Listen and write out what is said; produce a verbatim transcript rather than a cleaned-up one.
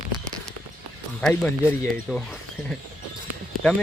ભાઈબંધ જરી આવી તો. તમે.